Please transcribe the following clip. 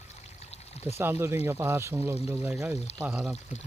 এটা চান্দডিঙ্গা পাহাড় সংলগ্ন জায়গা, এই যে পাহাড় আপনাদের।